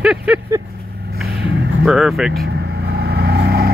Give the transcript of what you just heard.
Perfect.